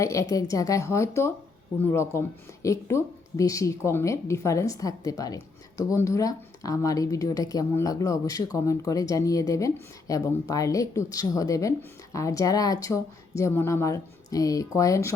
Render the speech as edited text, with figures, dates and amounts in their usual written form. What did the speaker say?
এক এক জায়গায় হয়তো কোনো রকম একটু বেশি কমের ডিফারেন্স থাকতে পারে। তো বন্ধুরা, আমার এই ভিডিওটা কেমন লাগলো অবশ্যই কমেন্ট করে জানিয়ে দেবেন এবং পারলে একটু উৎসাহ দেবেন। আর যারা আছো, যেমন আমার এই কয়েন।